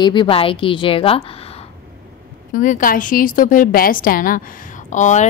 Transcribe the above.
ये भी बाय कीजिएगा, क्योंकि काशीज़ तो फिर बेस्ट है ना। और।